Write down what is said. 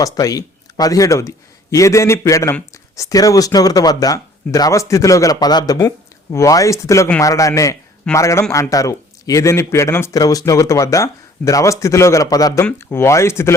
వస్తాయి. 17వది, ఏదేని పీడనం స్థిర ఉష్ణోగ్రత వద్ద ద్రవ స్థితిలో గల పదార్థము వాయు స్థితిలోకి మారడాన్నే మరగడం అంటారు. ఏదేని పీడనం స్థిర ఉష్ణోగ్రత వద్ద ద్రవ స్థితిలో గల పదార్థం వాయు స్థితిలో.